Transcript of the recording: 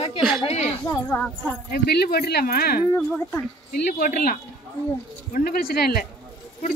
ஓகேவா? அது bill போட்டுடலாமா? Bill போட்டுடலாம், ஒன்றும் பிரச்சனை இல்லை.